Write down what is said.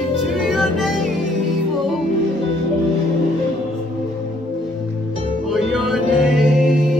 To your name, oh, for your name.